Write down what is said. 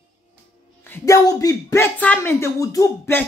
They will be better men. They will do better.